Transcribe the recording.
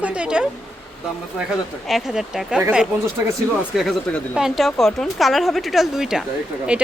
কত এটার? দাম মাত্র 1000 টাকা। 1000 টাকা। 1050 টাকা ছিল, আজকে 1000 টাকা দিলাম। প্যান্টটাও কটন, কালার হবে টোটাল দুইটা। এটা।